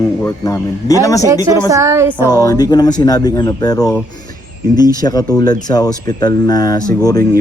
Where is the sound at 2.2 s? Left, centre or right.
Centre.